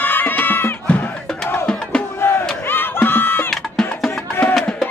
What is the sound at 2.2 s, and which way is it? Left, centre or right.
Battle cry, left.